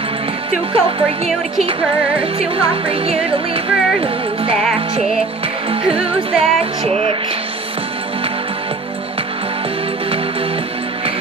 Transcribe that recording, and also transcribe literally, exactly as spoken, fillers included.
Too cold for you to keep her, too hot for you to leave her. Who's that chick? Who's that chick?